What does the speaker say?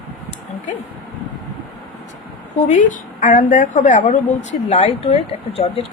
ওকে, খুবই আরামদায়ক হবে, আবারও বলছি, লাইট ওয়েট একটা জর্জেট।